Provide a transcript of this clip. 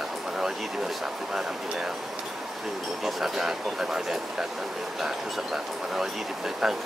2521 35 ปีที่แล้ว ซึ่งที่สถานการป้องกันชายแดนการตั้งในโอกาสพุทธศักราช 2520 ได้ตั้ง